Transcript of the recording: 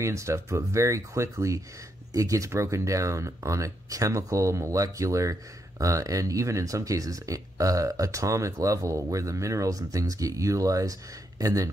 And stuff, but very quickly it gets broken down on a chemical, molecular, and even in some cases atomic level, where the minerals and things get utilized and then